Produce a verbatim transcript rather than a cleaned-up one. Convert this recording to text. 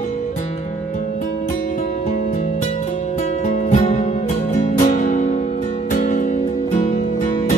(no speech)